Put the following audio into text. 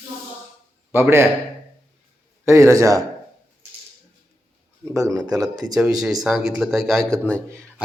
बाबड्या, हे राजा, बघ ना, त्याला तिच्याविषयी सांगितलं काही काय ऐकत नाही.